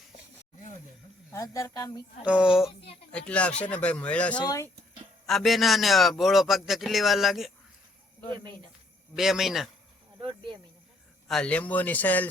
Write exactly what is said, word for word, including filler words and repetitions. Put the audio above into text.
હળદર કા મીઠા. તો એટલા છે ને ભાઈ મળ્યા છે. આ બેના ને બોળો પાકતા કેટલી વાર લાગે? બે મહિના. બે મહિના. દોઢ બે મહિના. આ લીંબુની સેલ.